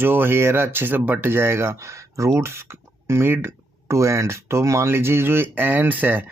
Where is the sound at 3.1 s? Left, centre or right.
Right.